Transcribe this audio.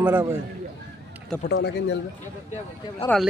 ᱠᱮᱢᱮᱨᱟ ᱵᱚᱭ᱾ ᱛᱚ ᱯᱷᱳᱴᱳ ᱚᱱᱟ ᱠᱤᱱ ᱧᱮᱞ ᱢᱮ᱾ ᱟᱨ ᱟᱞᱮ